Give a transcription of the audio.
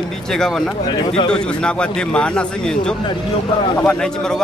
Mbiche gavana tindochi gose nabwate emaana ase eng'encho abananchi mbaro.